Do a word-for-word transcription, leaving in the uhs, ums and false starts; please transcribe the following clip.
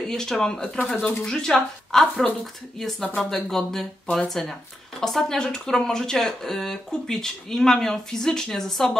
Jeszcze mam trochę do zużycia, a produkt jest naprawdę godny polecenia. Ostatnia rzecz, którą możecie y, kupić i mam ją fizycznie ze sobą,